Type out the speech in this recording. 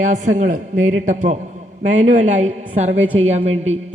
പ്രയാസങ്ങൾ നേരിട്ടപ്പോൾ മാനുവലായി സർവേ ചെയ്യാൻ വേണ്ടി.